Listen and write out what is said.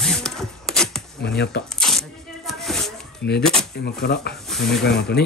間に合った。これで今から猫ヤマトに。